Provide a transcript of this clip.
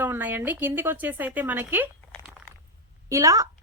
ఉన్నాయండి. కిందికి వచ్చేసి అయితే మనకి ఇలా.